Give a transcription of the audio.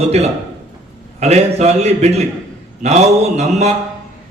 ಗೊತ್ತಿಲ್ಲ, ಅಲಯನ್ಸ್ ಆಗಲಿ ಬಿಡ್ಲಿ, ನಾವು ನಮ್ಮ.